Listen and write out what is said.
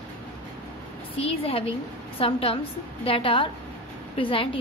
C is having some terms that are present.